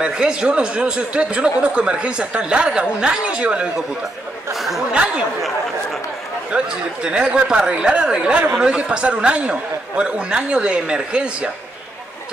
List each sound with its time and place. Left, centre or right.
0.0 s speech: centre
4.6 s a sound: centre
4.9 s speech: centre
6.5 s speech: centre